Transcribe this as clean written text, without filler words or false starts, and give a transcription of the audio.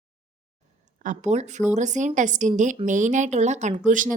അപ്പോൾ ഫ്ലൂറസീൻ ടെസ്റ്റിൻ്റെ മെയിനായിട്ടുള്ള കൺക്ലൂഷൻ.